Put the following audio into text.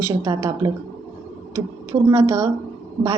शकता आता आपलं तूप पूर्णतः.